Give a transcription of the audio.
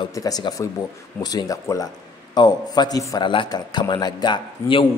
U tɛ ka se ka foyi bɔ muso in ka ko la. Ɔ Fati farala kan kamanagan ɲɛw.